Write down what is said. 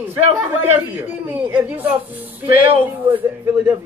Spell Philadelphia. What GED mean? If you thought PhD was Philadelphia.